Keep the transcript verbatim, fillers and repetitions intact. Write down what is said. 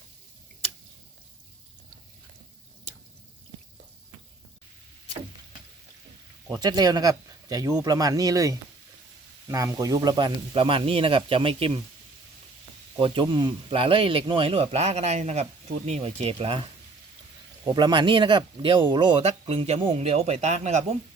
ก็เสร็จแล้วนะครับ จะอยู่ประมาณนี้เลย น้ำก็อยู่ประมาณประมาณนี้นะครับ จะไม่เข้ม ก็จุ่มปลาเลยเล็กน้อยหรือว่าปลาก็ได้นะครับชุดนี้ไว้เจปลา ก็ประมาณนี้นะครับ เดี๋ยวโลตักกลึงจะมุ่งเดี๋ยวเอาไปตากนะครับผม